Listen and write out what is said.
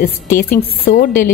It's tasting so delicious.